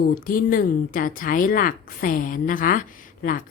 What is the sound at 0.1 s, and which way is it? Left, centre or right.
A woman's voice, left.